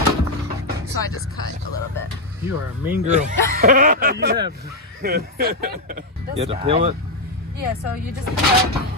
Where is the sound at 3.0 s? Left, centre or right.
Centre.